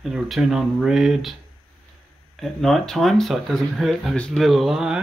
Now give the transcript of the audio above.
And it'll turn on red at night time so it doesn't hurt those little eyes.